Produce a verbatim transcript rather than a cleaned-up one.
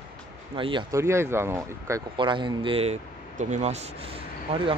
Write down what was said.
まあいいや、とりあえずあの、一回ここら辺で止めます。あれ、